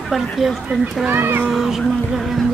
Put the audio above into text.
Partidos contra los más grandes.